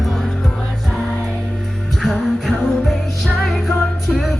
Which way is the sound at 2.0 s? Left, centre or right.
Centre.